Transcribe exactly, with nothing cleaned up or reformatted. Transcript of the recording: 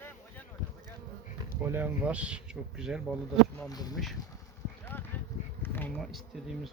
Polen var. Çok güzel. Balı da sulandırmış. Ama istediğimiz